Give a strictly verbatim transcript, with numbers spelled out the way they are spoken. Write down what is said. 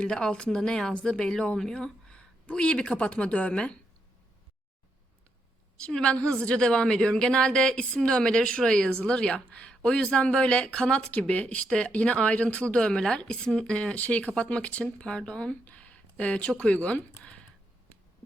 Altında ne yazdığı belli olmuyor. Bu iyi bir kapatma dövme. Şimdi ben hızlıca devam ediyorum. Genelde isim dövmeleri şuraya yazılır ya. O yüzden böyle kanat gibi işte yine ayrıntılı dövmeler isim e, şeyi kapatmak için pardon e, çok uygun.